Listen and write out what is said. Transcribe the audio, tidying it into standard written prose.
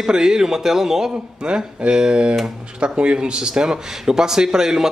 Para ele uma tela nova, né? Acho que tá com erro no sistema. Eu passei para ele uma